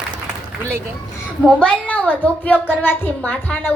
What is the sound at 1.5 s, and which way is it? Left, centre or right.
A woman's voice, centre.